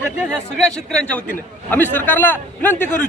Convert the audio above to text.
या सगळ्या शेतकऱ्यांच्या वतीने आम्ही सरकारला विनंती करू.